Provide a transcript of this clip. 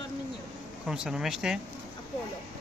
Meniu. Cum se numește? Apollo.